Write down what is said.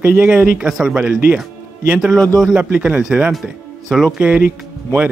Que llega Eric a salvar el día, y entre los dos le aplican el sedante, solo que Eric muere.